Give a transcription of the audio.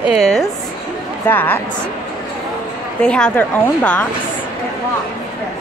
Is that they have their own box.